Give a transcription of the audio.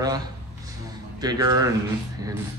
Bigger and